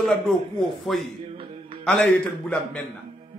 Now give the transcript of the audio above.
La dookuwo fo i ye, Ala ye itelu bula meŋ na.